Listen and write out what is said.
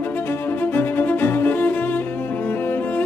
(no speech)